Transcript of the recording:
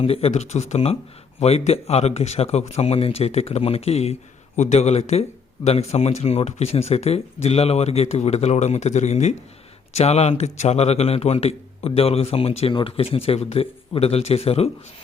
ఎదురు చూస్తున్న వైద్య ఆరోగ్య శాఖకు సంబంధించి అయితే ఇక్కడ మనకి ఉద్యోగాలు అయితే దానికి సంబంధించిన నోటిఫికేషన్స్ అయితే జిల్లాల వారీగా అయితే విడుదలవడం అయితే జరిగింది. చాలా అంటే చాలా రకాలైనటువంటి ఉద్యోగాలకు సంబంధించి నోటిఫికేషన్స్ విడుదల చేశారు.